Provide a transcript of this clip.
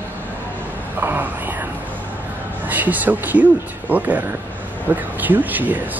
Oh man, she's so cute. Look at her. Look how cute she is.